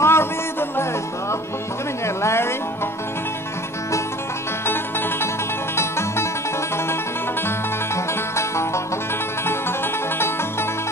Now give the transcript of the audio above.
Be the last of me. Come in there, Larry.